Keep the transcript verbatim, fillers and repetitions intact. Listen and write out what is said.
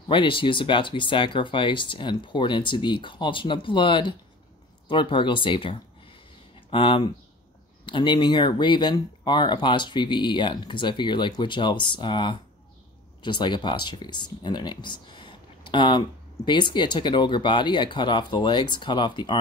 Right as she was about to be sacrificed and poured into the Cauldron of Blood, Lord Purrgil saved her. Um, I'm naming her Raven, R apostrophe V E N, because I figure like witch elves, uh, just like apostrophes in their names. Um, basically, I took an ogre body, I cut off the legs, cut off the arms.